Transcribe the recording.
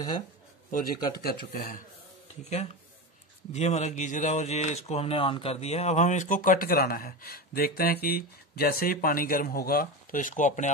है और ये कट कर चुके हैं, ठीक है। ये हमारा गीजर है और ये इसको हमने ऑन कर दिया है। अब हमें इसको कट कराना है। देखते हैं कि जैसे ही पानी गर्म होगा तो इसको अपने।